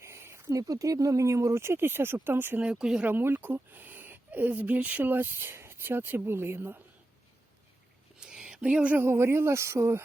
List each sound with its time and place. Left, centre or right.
0.0 s a sound: right
0.5 s speech: right
2.6 s speech: centre
3.0 s speech: right
8.2 s a sound: centre
9.0 s speech: right